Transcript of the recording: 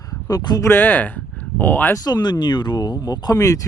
구글에 알 수 없는 이유로 뭐 커뮤니티.